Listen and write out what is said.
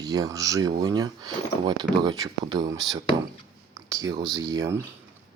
Є живлення. Давайте, до речі, подивимося там, який роз'єм.